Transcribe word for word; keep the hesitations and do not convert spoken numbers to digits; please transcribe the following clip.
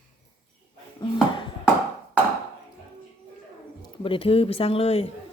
บ่ได้ถือไปสั่งเลย.